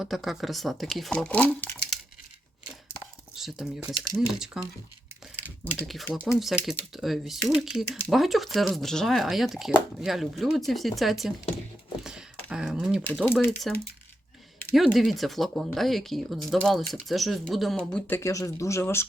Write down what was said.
Отака краса, такий флакон. Ще там якась книжечка. Отакий флакон, всякі тут вісюльки. Багатьох це роздражає, а я такі, я люблю ці всі цяці. Мені подобається. І от дивіться флакон, да, який. От здавалося б, це щось буде, мабуть, таке щось дуже важке.